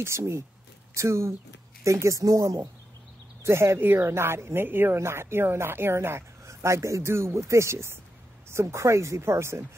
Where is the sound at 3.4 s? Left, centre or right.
Right.